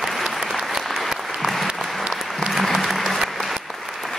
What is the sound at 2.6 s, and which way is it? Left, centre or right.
Applause, centre.